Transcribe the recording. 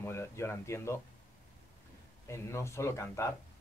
Yo la entiendo, en no solo cantar.